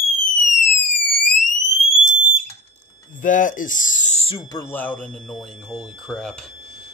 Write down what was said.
That is super loud and annoying, holy crap.